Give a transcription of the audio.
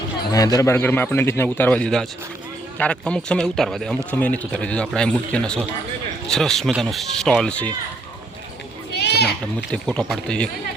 અને દરબારગઢમાં આપણને નથી ઉતારવા દીધા છે. ક્યારેક અમુક સમય ઉતારવા દે, અમુક સમય નથી ઉતારવા દીધા. આપણે આ મૂર્તિના સરસ મજાનો સ્ટોલ છે અને આપણે મૂર્તિ ફોટો પાડતા હોઈએ.